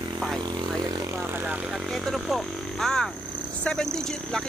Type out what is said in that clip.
5. Ayan po mga kalaki. At ito na po ang 7-digit lucky.